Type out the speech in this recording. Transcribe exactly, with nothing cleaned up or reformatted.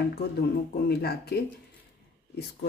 को दोनों को मिला के इसको।